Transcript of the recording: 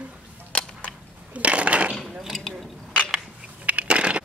No.